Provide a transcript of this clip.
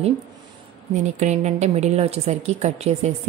నేను ఇక్కడ ఏంటంటే మిడిల్లో వచ్చేసరికి కట్ చేసేసి.